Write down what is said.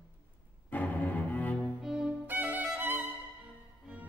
(no speech)